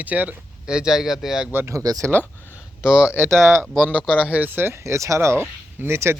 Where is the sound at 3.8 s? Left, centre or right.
Right.